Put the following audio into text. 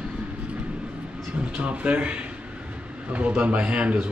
See on the top there? That was all done by hand as